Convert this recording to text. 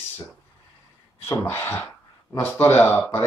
Insomma, una storia